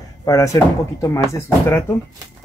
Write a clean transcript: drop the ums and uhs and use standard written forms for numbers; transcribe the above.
Para hacer un poquito más de sustrato.